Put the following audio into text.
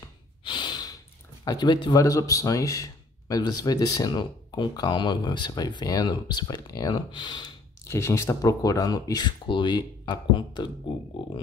Aqui vai ter várias opções, mas você vai descendo com calma, você vai vendo, você vai lendo, que a gente está procurando excluir a conta Google.